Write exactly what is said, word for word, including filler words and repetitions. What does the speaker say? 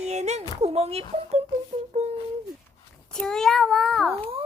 얘는 구멍이 뽕뽕뽕뽕뽕. 귀여워.